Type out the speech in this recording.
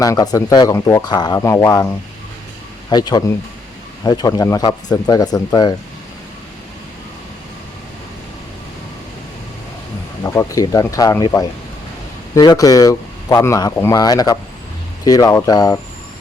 นางกับ center ของตัวขามาวาง ให้ชน กันนะครับ center กับ center เราก็ขีดด้านข้างนี้ไป นี่ก็คือความหนาของไม้นะครับ ที่เราจะ